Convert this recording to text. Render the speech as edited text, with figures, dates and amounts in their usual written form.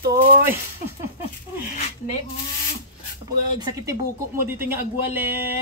Toy. Ne, agsakit ti buko mo dito nga agwale.